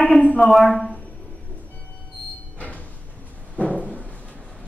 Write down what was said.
Second floor.